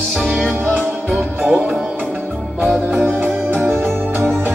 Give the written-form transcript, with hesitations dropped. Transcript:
日の頃まで。